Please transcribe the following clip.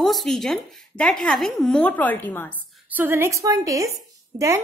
Those region that having more probability mass. So the next point is, then